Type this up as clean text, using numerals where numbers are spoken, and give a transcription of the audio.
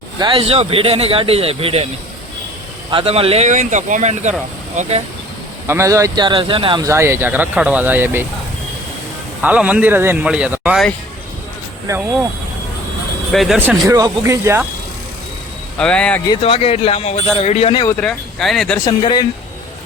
Guys, જો ભીડેની ગાડી જાય, ભીડેની. આ તમારે લેવી હોય ને તો કોમેન્ટ કરો, ઓકે? અમે જો અત્યારે છે ને આમ જઈએ, ક્યાંક રખડવા જઈએ બે. હાલો, મંદિરે જઈને મળીએ. તો ભાઈ ને હું બે દર્શન કરવા પૂગી ગયા. હવે અહીંયા ગીત વાગે એટલે આમાં વધારે વિડીયો નહીં ઉતરે. કાંઈ નહીં, દર્શન કરીને.